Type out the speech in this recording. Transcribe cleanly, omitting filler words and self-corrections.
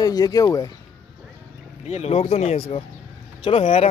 ये क्या हुआ है? ये लोग तो नहीं है इसका। चलो खैर।